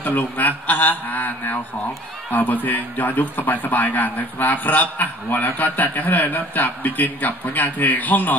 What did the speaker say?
ตะลุงนะ อ่ะฮะ แนวของบทเพลงย้อนยุคสบายๆกันนะครับ ครับ อ่ะวันแล้วก็จัดกันให้เลยเริ่มจากบิกินกับผลงานเพลง ห้องนอน